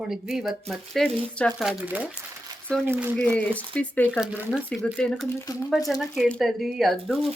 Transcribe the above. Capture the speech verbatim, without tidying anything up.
ನೋಡಿದ್ವಿ, ಇವತ್ತು ಮತ್ತೆ ರೀಸ್ಟಾಕ್ ಆಗಿದೆ. ಸೊ ನಿಮಗೆ ಎಷ್ಟು ಪೀಸ್ ಬೇಕಂದ್ರೂ ಸಿಗುತ್ತೆ. ಏನಕ್ಕಂದ್ರೆ ತುಂಬ ಜನ ಕೇಳ್ತಾ ಇದ್ರಿ ಅದು.